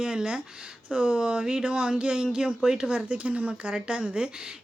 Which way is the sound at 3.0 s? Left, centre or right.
Right.